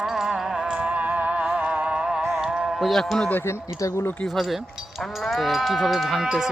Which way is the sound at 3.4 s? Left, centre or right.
Left.